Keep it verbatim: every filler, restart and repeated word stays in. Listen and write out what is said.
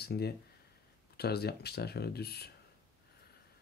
Diye bu tarz yapmışlar, şöyle düz.